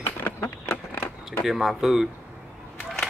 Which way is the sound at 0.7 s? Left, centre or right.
Left.